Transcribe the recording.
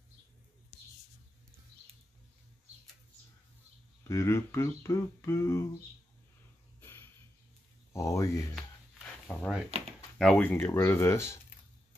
Boo boo boo boo. Oh yeah. All right. Now we can get rid of this.